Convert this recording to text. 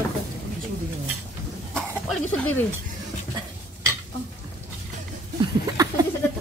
Wala lagi sa diri. Oh.